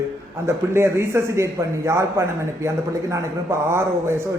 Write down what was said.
அந்த பிள்ளையை ரீசசிடேட் பண்ணி யாழ்ப்பாணம் அனுப்பி அந்த பிள்ளைக்கு நான் நினைக்கிறேன் இப்போ 6 வயசோ.